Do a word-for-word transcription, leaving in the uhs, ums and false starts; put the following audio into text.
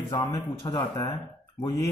Exam में पूछा जाता है वो ये।